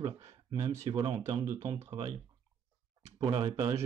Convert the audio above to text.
Même si voilà, en termes de temps de travail, pour la réparer, j'ai